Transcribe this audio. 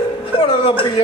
What a